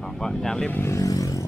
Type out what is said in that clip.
Bapak nyalip.